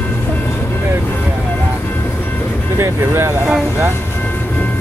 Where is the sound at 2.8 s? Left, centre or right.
Right.